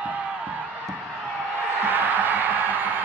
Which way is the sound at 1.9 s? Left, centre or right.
Right.